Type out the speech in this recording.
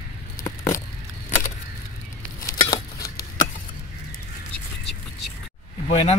இப்போ என்ன